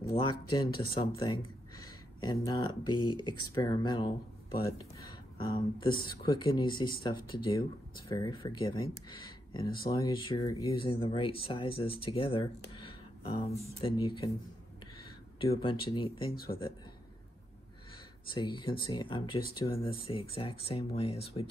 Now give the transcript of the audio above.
Locked into something and not be experimental, but this is quick and easy stuff to do. It's very forgiving, and as long as you're using the right sizes together, then you can do a bunch of neat things with it. So you can see I'm just doing this the exact same way as we